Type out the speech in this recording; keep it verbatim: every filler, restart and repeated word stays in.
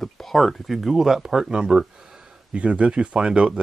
The part, if you Google that part number, you can eventually find out that.